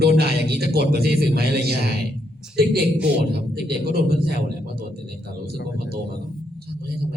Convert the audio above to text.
โดนด่าอย่างนี้จะโกรธเหมือนเซสึไหมอะไรเงี้ย ใช่ เด็กๆโกรธครับ เด็กๆก็โดนเพื่อนแซวแหละว่าตัวเล็กแต่รู้สึกว่าพอโตมาก็ช่างไม่ให้ทำไม